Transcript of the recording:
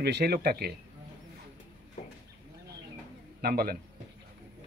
সেই লোকটাকে নাম বলেন।